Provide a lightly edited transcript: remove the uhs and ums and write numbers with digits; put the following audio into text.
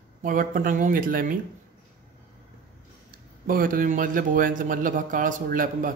मळवट पण रंगवून घेतला आहे मी. बघूया तुम्ही, मधल्या भुवयांचा मधला भाग काळा सोडला आहे, पण बाकी.